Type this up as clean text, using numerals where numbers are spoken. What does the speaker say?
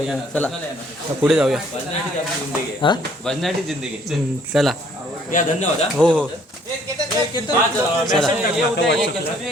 चला, आता पुढे जाऊया. हा. भजनाटी जिंदगी. चला. या, धन्यवाद हा. हो. चला.